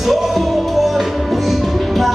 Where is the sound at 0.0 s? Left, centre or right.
Centre.